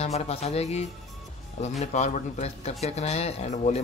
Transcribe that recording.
हमारे पास आ जाएगी। अब हमने power button press करके रखना है एंड वॉल्यूम।